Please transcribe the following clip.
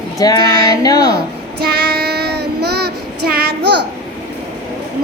જાન. જામ, જાગો.